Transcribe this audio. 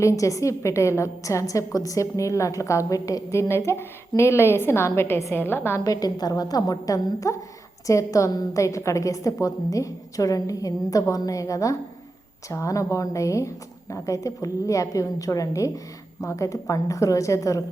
Clean చేసి పెట్టేయాలి. చాలాసేపు కొద్దిసేపు నీళ్ళు అట్లా కాగబెట్టి దీన్ని అయితే నీళ్ళు వేసి నానబెట్టేసేయాలి. నానబెట్టిన తర్వాత ఆ మొట్టంతా చేత్తో అంతా ఇట్లా కడిగేస్తే పోతుంది. చూడండి ఎంత బాగున్నాయి కదా, చాలా బాగున్నాయి. నాకైతే ఫుల్ హ్యాపీ ఉంది చూడండి. మాకైతే పండుగ రోజే.